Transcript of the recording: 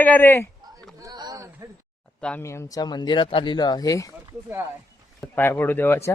का रे? आता आम्ही आमच्या मंदिरात आलेलो आहे. पाय पडू देवाच्या.